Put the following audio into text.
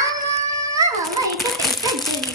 الله يكون.